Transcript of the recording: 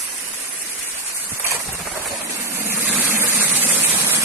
(no speech)